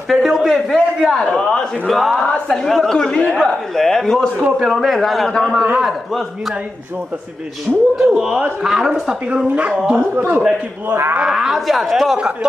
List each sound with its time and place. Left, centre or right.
0.1 s a sound: centre
1.0 s a man's voice: centre
3.7 s a man's voice: centre
4.4 s a man's voice: centre
5.6 s speech: centre
8.0 s speech: centre
9.8 s speech: right
11.2 s a man's voice: centre